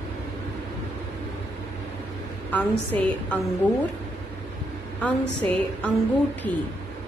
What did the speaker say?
अंग से अंगूर, अंग से अंगूठी।